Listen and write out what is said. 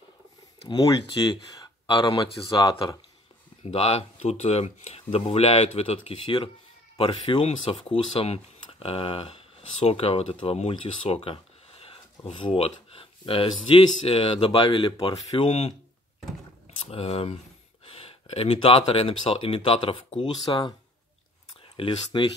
Мульти-ароматизатор. Да, тут добавляют в этот кефир парфюм со вкусом сока, вот этого мультисока. Вот. Здесь добавили парфюм, имитатор, я написал имитатор вкуса лесных.